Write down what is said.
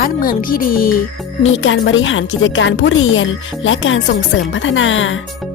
านเมืองที่ดี มีการบริหารกิจการผู้เรียน และการส่งเสริมพัฒนา